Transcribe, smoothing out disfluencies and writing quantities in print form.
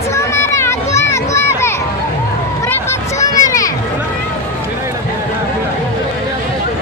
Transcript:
ମାରେ, ଆଗୁଆ ଆଗୁଆ ଏବେ। ପୁରା ପଛୁଆ ମାରେ।